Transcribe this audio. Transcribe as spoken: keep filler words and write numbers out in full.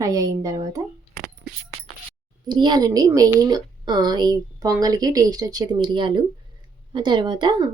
Fry అయిన తర్వాత మిరియాలండి main, ఈ పొంగల్కి టేస్ట్ వచ్చేది మిరియాలు. ఆ తర్వాత.